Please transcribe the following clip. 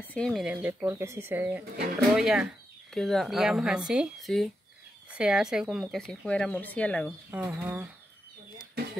Sí, miren, ve, porque si se enrolla, queda, digamos así, sí, se hace como que si fuera murciélago. Ajá.